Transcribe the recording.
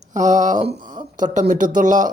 തൊട്ട മുറ്റത്തുള്ള.